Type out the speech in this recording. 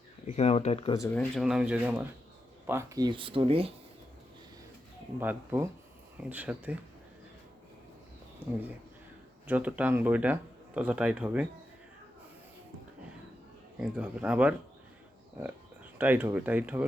এখানে আবার টাইট করা যাবে। যেমন আমি যদি আমার পাখি ইউজ করি, বাঁধবো এর সাথে, এই যে যত টানবো এটা তত টাইট হবে, কিন্তু হবে না, আবার টাইট হবে, টাইট হবে।